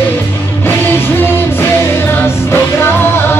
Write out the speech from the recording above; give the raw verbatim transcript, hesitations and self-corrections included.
Když vím si na stokrát.